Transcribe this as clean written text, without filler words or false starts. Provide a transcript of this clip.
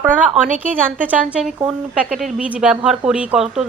আপনারা অনেকেই জানতে চান যে আমি কোন প্যাকেটের বীজ ব্যবহার করি, কত।